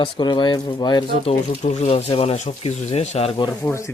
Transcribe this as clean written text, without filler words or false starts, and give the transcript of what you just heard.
কাজ করে ভাইয়ের যত ওষুধ টষুধ আছে মানে সব কিছু শেষ, আর ঘরের পরিস্থিতি।